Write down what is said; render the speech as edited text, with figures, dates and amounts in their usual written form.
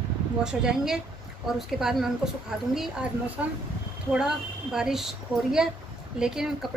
Wash हो जाएंगे और उसके बाद मैं उनको सुखा दूँगी। आज मौसम थोड़ा बारिश हो रही है, लेकिन कपड़े।